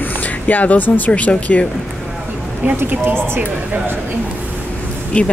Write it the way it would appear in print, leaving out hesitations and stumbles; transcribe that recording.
Yeah, those ones were so cute. We have to get these two eventually.